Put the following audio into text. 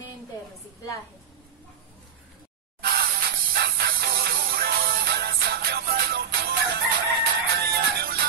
De reciclaje.